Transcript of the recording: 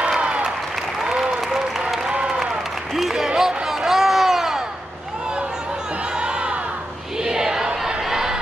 ¡Y de Bocará!